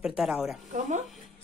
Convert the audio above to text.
Despertar ahora. ¿Cómo?